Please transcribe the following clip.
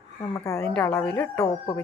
നമുക്ക് അതിന്റെ അളവിൽ ടോപ്പ്.